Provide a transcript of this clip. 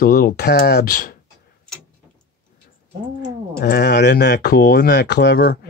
the little tabs. Oh. Out. Isn't that cool? Isn't that clever?